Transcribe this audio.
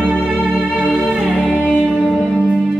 (no speech)